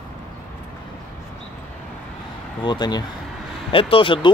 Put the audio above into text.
Вот они. Это тоже дуб.